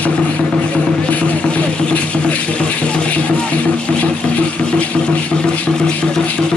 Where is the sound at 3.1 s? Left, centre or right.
Left.